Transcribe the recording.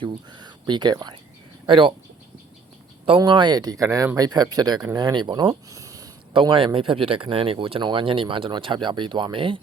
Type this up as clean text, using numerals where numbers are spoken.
ပေးခဲ့ပါတယ်အဲ့တော့35ရဲ့ဒီဂဏန်းမိတ်ဖက်ဖြစ်တဲ့ဂဏန်းတွေပေါ့နော်35ရဲ့မိတ်ဖက်ဖြစ်တဲ့ဂဏန်းတွေကိုကျွန်တော်ကညနေမှာကျွန်တော်ချပြပေးသွားမယ်။